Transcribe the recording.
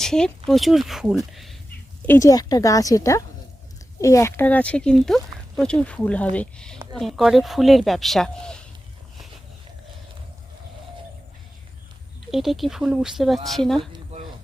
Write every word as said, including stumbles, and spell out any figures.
প্রচুর ফুল। এই যে একটা গাছ, এটা এই একটা গাছে কিন্তু প্রচুর ফুল হবে। করে ফুলের ব্যবসা। এটা কি ফুল বুঝতে পারছি না।